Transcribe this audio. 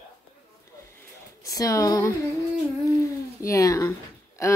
So, yeah.